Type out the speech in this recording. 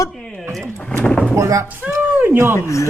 Kôl ya. Nhom.